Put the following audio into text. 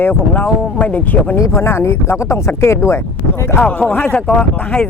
ของเราไม่ได้เขียวพันนี้เพราะหน้านี้เราก็ต้องสังเกตด้วย เอาขอให้สกอให้